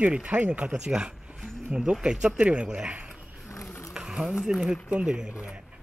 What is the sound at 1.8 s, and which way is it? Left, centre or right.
Speech, centre.